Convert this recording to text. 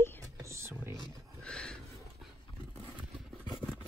Sweet.